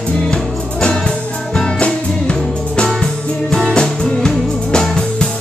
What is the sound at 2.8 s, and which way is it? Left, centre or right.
Music, centre.